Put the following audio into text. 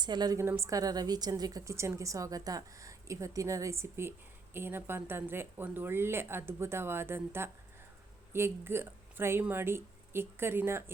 ಎಲ್ಲರಿಗೂ ನಮಸ್ಕಾರ. ರವಿ ಚಂದ್ರಿಕಾ ಕಿಚನ್ಗೆ ಸ್ವಾಗತ. ಇವತ್ತಿನ ರೆಸಿಪಿ ಏನಪ್ಪ ಅಂತಂದರೆ, ಒಂದು ಒಳ್ಳೆ ಅದ್ಭುತವಾದಂಥ ಎಗ್ ಫ್ರೈ ಮಾಡಿ ಎಗ್ ಕರಿನ.